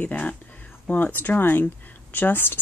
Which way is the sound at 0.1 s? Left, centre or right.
Left.